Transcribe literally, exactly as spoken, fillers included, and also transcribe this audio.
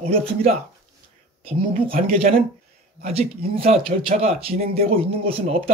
어렵습니다. 법무부 관계자는 아직 인사 절차가 진행되고 있는 곳은 없다.